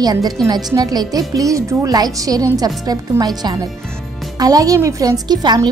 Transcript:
మీ అందరికీ నచ్చినట్లయితే please do like, share and subscribe to my channel. అలాగే మీ ఫ్రెండ్స్కి, ఫ్యామిలీ.